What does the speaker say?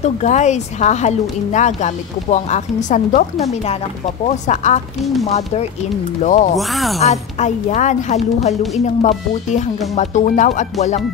Ito guys, hahaluin na. Gamit ko po ang aking sandok na minana ko pa po sa aking mother-in-law. Wow! At ayan, halu-haluin ng mabuti hanggang matunaw at walang